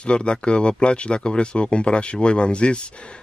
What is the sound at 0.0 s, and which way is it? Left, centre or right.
Speech, left.